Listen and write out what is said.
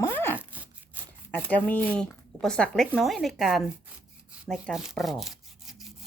มาก อาจจะมีอุปสรรคเล็กน้อยในการปอก